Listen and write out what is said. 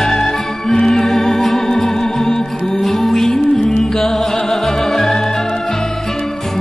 누구인가.